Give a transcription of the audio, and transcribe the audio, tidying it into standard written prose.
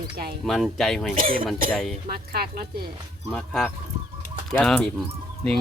ใจ มันใจหอยเจ้มันใจ มักคักเนาะเจ๊ มาคักยัดถิ่ม น